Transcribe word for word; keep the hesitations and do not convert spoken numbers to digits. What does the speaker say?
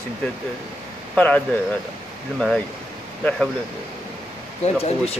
قرعه هذا الماء هي لا حول ولا قوة.